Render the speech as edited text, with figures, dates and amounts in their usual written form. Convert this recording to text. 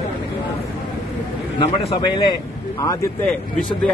നമ്മുടെ സഭയിലെ ആദ്യത്തെ വിശുദ്ധ.